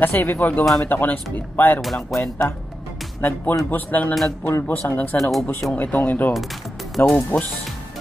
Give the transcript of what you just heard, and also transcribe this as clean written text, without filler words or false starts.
Kasi before gumamit ako ng Spitfire, walang kwenta. Nagpulbos lang na nagpulbos hanggang sa naubos yung itong ito. Naubos.